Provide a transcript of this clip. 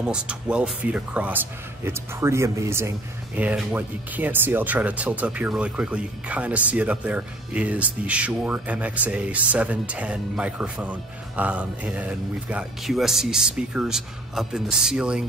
Almost 12 feet across. It's pretty amazing. And what you can't see, I'll try to tilt up here really quickly. You can kind of see it up there, is the Shure MXA 710 microphone. And we've got QSC speakers up in the ceiling.